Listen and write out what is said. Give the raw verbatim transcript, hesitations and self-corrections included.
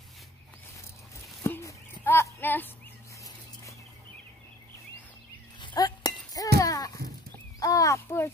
Ah, miss. Uh, uh, ah, poor.